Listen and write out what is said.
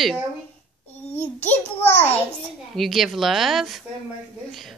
You give love. You give love?